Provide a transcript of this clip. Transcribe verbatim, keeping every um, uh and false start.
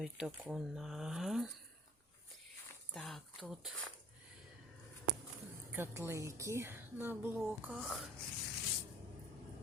Токунага. Так, тут котлети на блоках.